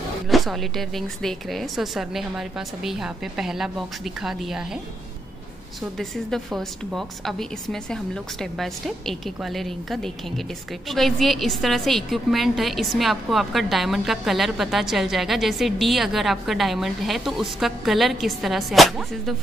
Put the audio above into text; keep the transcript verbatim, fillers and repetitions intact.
हम लोग solitaire rings देख रहे हैं। सो सर ने हमारे पास अभी यहाँ पे पहला बॉक्स दिखा दिया है। So this is the first box. अभी इसमें से हम लोग step by step एक एक वाले रिंग का देखेंगे डिस्क्रिप्शन। तो गाइस ये इस तरह से इक्विपमेंट है, इसमें आपको आपका डायमंड का कलर पता चल जाएगा। जैसे डी अगर आपका डायमंड है तो उसका कलर किस तरह से आएगा। This is the